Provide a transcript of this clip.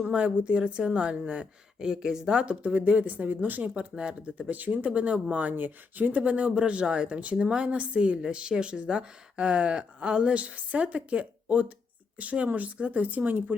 Має бути ірраціональне якесь, да? Тобто ви дивитесь на відношення партнера до тебе, чи він тебе не обманює, чи він тебе не ображає, там, чи немає насилля, ще щось. Да? Але ж все-таки, от що я можу сказати, оці маніпуляції.